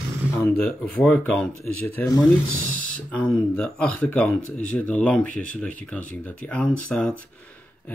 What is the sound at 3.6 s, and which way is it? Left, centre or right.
Speech, left.